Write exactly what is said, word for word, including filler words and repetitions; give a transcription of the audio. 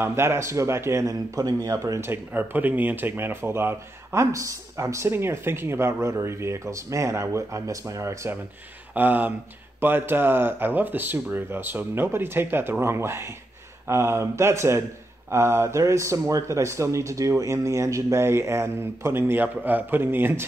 Um, that has to go back in and putting the upper intake or putting the intake manifold on. I'm I'm sitting here thinking about rotary vehicles. Man, I, w I miss my R X seven. Um, but uh, I love the Subaru though, so nobody take that the wrong way. Um, that said, uh, there is some work that I still need to do in the engine bay and putting the up, uh, putting the